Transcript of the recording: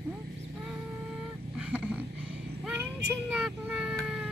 Ang sinakna.